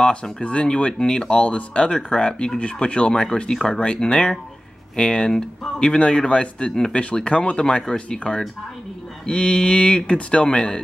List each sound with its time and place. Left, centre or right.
0.0 s speech: centre